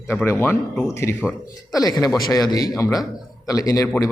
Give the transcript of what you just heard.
তারপরে 1 2 3 4। তাহলে এখানে বসাইয়া দিই আমরা, তাহলে এনের পরিবর্তে।